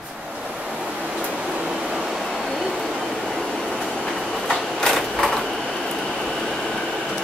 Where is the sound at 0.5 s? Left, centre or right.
Centre.